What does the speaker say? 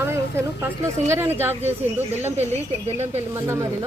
హుసేను ఫస్ట్లో సింగరేణి జాబ్ చేసిండు బెల్లంపల్లి మందమర్రిలో.